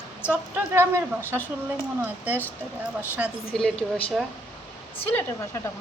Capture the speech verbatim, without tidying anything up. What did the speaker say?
চট্টগ্রামের ভাষা শুনলে মনে হয় দেশটাকে আবার স্বাধীন। সিলেটি ভাষা। সিলেটের ভাষাটা।